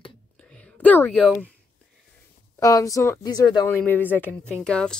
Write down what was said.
There we go. So these are the only movies I can think of.